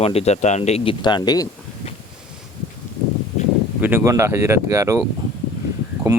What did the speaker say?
జత అండి, గిత్త అండి. వినుగొండ హజరత్ గారు.